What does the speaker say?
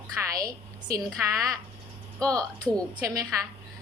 ขายสินค้า ก็ถูกใช่ไหมคะ